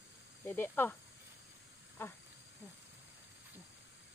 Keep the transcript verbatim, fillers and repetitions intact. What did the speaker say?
Dede, ah. Ah.